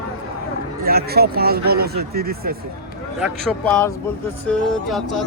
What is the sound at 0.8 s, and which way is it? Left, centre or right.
Speech, right.